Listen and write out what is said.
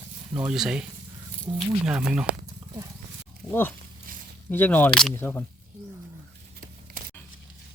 หนออยู่ไส โอ้ย งามแฮงเนาะ โอ้ มีจักหน่อเลยกินนี่สาวขวัญ